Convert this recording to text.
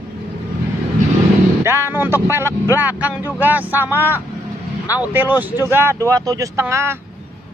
Dan untuk pelek belakang juga sama, Nautilus juga 27,5.